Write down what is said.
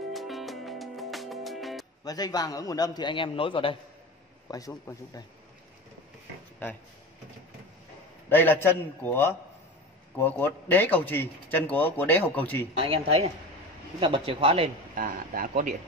Và dây vàng ở nguồn âm thì anh em nối vào đây. Quay xuống đây. Đây. Đây là chân của đế cầu chì, chân của đế hộp cầu chì. Anh em thấy này, chúng ta bật chìa khóa lên là đã có điện.